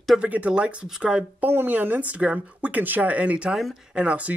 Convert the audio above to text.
Don't forget to like, subscribe, follow me on Instagram. We can chat anytime, and I'll see